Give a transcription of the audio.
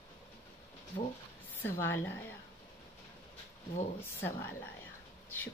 वो सवाल आया, वो सवाल आया।